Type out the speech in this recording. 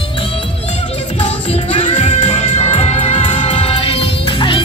Just close your eyes.